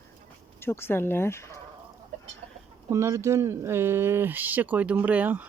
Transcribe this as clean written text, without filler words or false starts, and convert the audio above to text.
Çok güzeller. Bunları dün şişe koydum buraya.